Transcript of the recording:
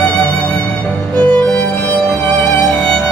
(no speech)